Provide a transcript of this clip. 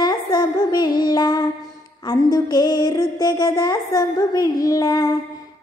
సబ్బు బిళ్ళ, అందుకే రుద్దె కదా సబ్బు బిళ్ళ.